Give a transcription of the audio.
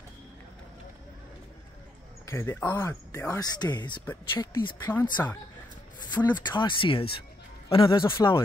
Okay, there are stairs, but check these plants out. Full of tarsiers. Oh no, those are flowers.